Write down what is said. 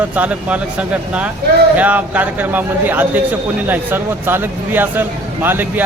चालक मालक संघटना ह्या कार्यक्रमामध्ये अध्यक्ष कोणी नाही, सर्व चालक बी असेल, मालक बी.